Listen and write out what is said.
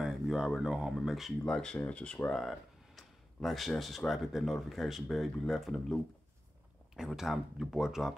You already know, homie. Make sure you like, share, and subscribe. Like, share, and subscribe. Hit that notification bell. You be left in the loop every time your boy drop.